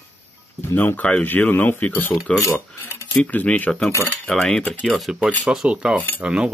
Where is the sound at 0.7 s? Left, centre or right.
Left; by 5.2 s centre.